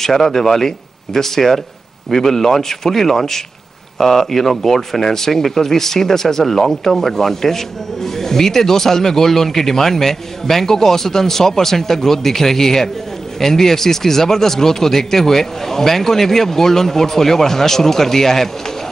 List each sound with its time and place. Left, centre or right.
0.0 s speech: centre